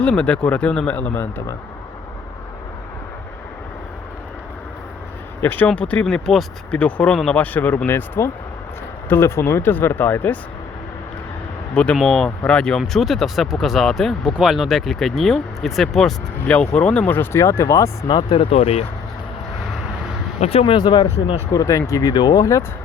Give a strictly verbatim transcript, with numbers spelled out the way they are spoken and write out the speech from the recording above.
Білими декоративними елементами. Якщо вам потрібний пост під охорону на ваше виробництво, телефонуйте, звертайтесь. Будемо раді вам чути та все показати. Буквально декілька днів, і цей пост для охорони може стояти вас на території. На цьому я завершую наш коротенький відеоогляд.